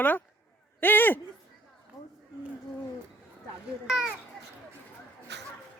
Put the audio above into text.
বলো। এ।